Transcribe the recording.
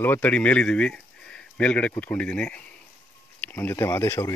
40 ಅಡಿ ಮೇಲಿದ್ದೀವಿ, ಮೇಲ್ಗಡೆ ಕೂತ್ಕೊಂಡಿದ್ದೀನಿ. ನನ್ನ ಜೊತೆ ಮಾದೇಶ್ ಅವರು.